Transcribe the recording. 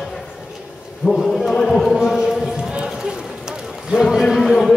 Donc, pour ce match.